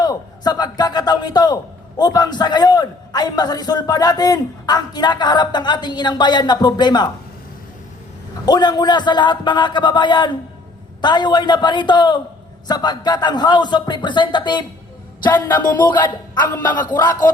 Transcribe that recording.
Sa pagkakataong ito upang sa gayon ay maresolba natin ang kinakaharap ng ating inang bayan na problema. Unang-una sa lahat, mga kababayan, tayo ay naparito sapagkat ang House of Representatives, dyan namumugad ang mga kurakot.